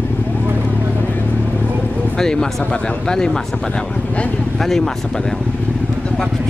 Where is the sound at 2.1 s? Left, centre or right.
Centre.